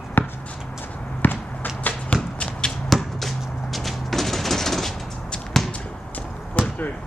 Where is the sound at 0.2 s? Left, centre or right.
Left.